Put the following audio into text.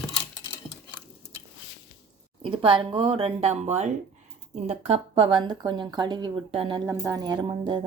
இது பாருங்க ரெண்டாம் பால். இந்த கப்பை வந்து கொஞ்சம் கழுவி விட்டால் நல்லம் தான். யாரும்.